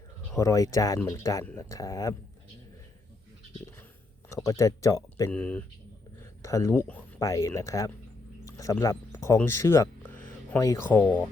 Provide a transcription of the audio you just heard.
รอยจานเหมือนกันนะครับ เขาก็จะเจาะเป็น ทะลุไปนะครับ สำหรับคล้องเชือก ห้อยคอ